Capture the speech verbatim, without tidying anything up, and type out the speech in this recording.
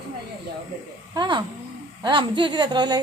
ആണോ? അത് അമ്മച്ചി ചോദിച്ചിട്ട് എത്ര കൊല്ലായി?